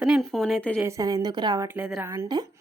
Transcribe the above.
నేను ఫోన్ అయితే చేశాను, ఎందుకు రావట్లేదురా అంటే.